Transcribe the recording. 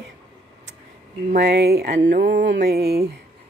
May ano, may